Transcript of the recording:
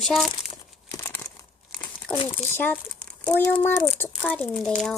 샷 꺼내기 샷. 오요마루 뚜까리인데요.